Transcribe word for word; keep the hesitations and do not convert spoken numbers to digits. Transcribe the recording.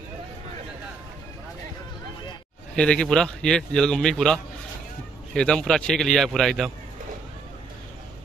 ये देखिए पूरा ये जलकुंभी पूरा एकदम पूरा छेक लिया है पूरा एकदम।